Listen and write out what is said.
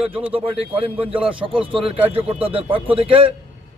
জনতা party Karimganj জেলার সকল স্তরের কার্যকর্তাদের পক্ষ থেকে।